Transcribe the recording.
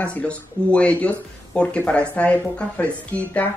Así los cuellos, porque para esta época fresquita.